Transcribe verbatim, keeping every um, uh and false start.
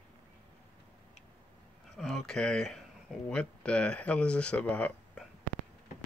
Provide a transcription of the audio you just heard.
Okay, what the hell is this about?